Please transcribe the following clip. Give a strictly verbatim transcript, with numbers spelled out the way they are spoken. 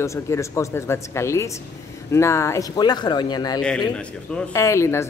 Ο κύριος Κώστας Βατσκαλής, να έχει πολλά χρόνια να έλθει. Έλληνας κι αυτός. Έλληνας.